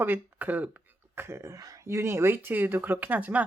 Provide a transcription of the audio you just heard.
그 unit weight도 그렇긴 하지만.